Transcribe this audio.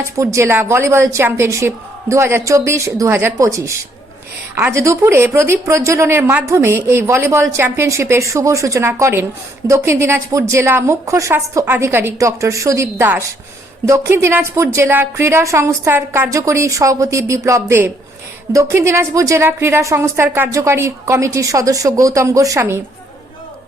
দিনাজপুর জেলা volleyball championship 2024-2025। আজ দুপুরে প্রদীপ প্রজ্বলনের মাধ্যমে এই ভলিবল চ্যাম্পিয়নশিপের শুভ সূচনা করেন দক্ষিণ দিনাজপুর জেলা মুখ্য স্বাস্থ্য আধিকারিক ডক্টর সুদীপ দাস, দক্ষিণ দিনাজপুর জেলা ক্রীড়া সংস্থার কার্যকরী সভাপতি বিপ্লব দেব, দক্ষিণ দিনাজপুর জেলা ক্রীড়া সংস্থার কার্যকারী কমিটির সদস্য গৌতম গোস্বামী।